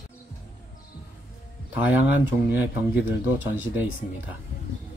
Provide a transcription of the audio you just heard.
다양한 종류의 변기들도 전시되어 있습니다.